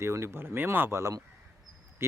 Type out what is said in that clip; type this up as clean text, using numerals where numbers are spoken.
దేవుని బలమే మా బలము.